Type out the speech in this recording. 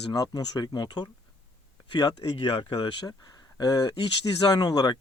Atmosferik motor Fiat Egea arkadaşlar. İç dizayn olarak.